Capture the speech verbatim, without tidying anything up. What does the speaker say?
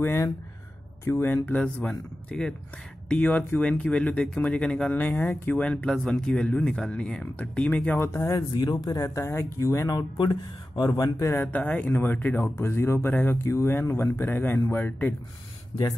N Q N plus one, ठीक है। T और क्यू एन की वैल्यू देख के मुझे क्या निकालना है, Q N plus one की वैल्यू निकालनी है। तो टी में क्या होता है, जीरो पे रहता है Q N output और वन पे रहता है inverted output. Zero पे रहेगा Q N, one पे रहेगा इन्वर्टेड। जैसे।